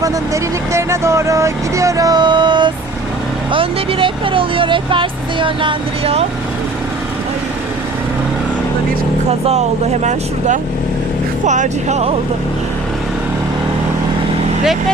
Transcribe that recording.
Ormanın derinliklerine doğru gidiyoruz. Önde bir rehber oluyor. Rehber sizi yönlendiriyor. Ay, şurada bir kaza oldu hemen şurada. Facia oldu. Rehber.